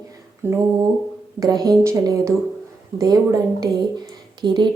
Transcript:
నువ్వు గ్రహించలేదు. దేవుడంటే కిరీటం.